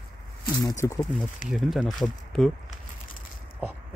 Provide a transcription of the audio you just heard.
Um mal zu gucken, was sich hier hinter noch verbirgt. Oh,